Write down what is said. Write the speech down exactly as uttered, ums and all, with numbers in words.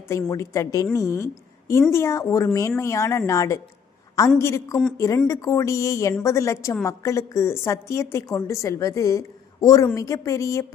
முடித்த Denny, India ஒரு மேன்மையான நாடு. அங்கிருக்கும் இரண்டு கோடியே எண்பது லட்சம் மக்களுக்கு சத்தியத்தை கொண்டு செல்வது ஒரு மிகப்பெரிய.